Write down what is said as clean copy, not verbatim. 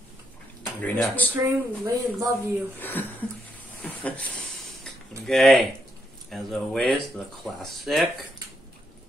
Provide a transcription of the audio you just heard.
You're next. Kreme, we love you. Okay, as always, the classic.